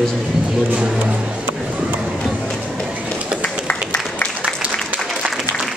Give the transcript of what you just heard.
I love you very much.